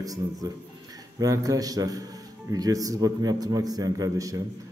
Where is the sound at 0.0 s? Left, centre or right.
Centre.